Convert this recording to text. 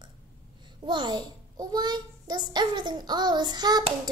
Why, oh why does everything always happen to